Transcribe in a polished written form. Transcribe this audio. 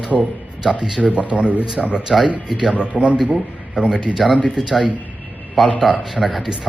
জাতি হিসেবে বর্তমানে রয়েছে। আমরা চাই এটি আমরা প্রমাণ দিব এবং এটি জানান দিতে চাই পাল্টা সেনাঘাঁটি।